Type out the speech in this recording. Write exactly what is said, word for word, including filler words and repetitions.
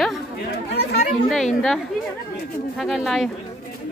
हिँड्दा हिँड्दा थकाइ लाग्यो।